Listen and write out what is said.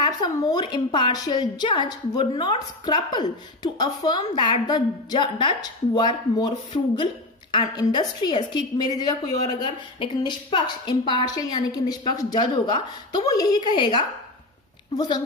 A more impartial judge would not scruple to affirm that the Dutch were more frugal and industrious, कि मेरी जगह कोई और अगर एक निष्पक्ष, इम्पार्शियल यानी कि निष्पक्ष जज होगा तो वो यही कहेगा, वो।